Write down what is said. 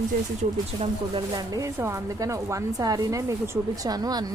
చేసి చూపించడం కుదరదండి. సో అందుకని వన్ శారీనే మీకు చూపించాను. అన్ని.